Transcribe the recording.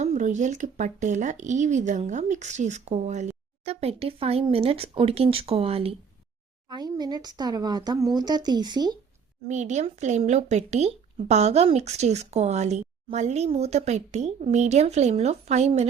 రొయ్యలకి పట్టేలా ఈ విధంగా మిక్స్ చేసుకోవాలి. మూత పెట్టి 5 మినిట్స్ ఉడికించుకోవాలి. 5 మినిట్స్ తర్వాత మూత తీసి మీడియం ఫ్లేమ్లో పెట్టి బాగా మిక్స్ చేసుకోవాలి. మళ్ళీ మూత పెట్టి మీడియం ఫ్లేమ్లో 5 మినిట్స్.